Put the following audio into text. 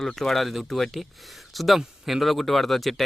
ఉట్లు పడాలి ఇది ఉట్టు పట్టి. చూద్దాం ఎన్ని రోజులు గుట్టు పడుతుంది చెట్టు.